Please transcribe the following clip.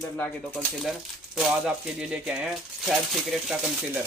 ला के दो कंसीलर, तो आज आपके लिए लेके आए हैं फैब सीक्रेट का कंसीलर।